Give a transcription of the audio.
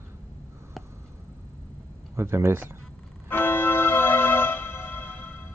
What did I miss?